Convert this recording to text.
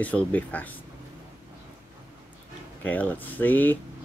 This will be fast. Okay, let's see.